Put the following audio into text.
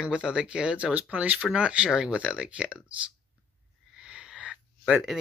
With other kids. I was punished for not sharing with other kids. But